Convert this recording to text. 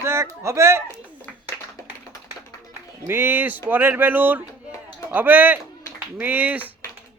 হবে মিস। পরের বেলুন হবে মিস।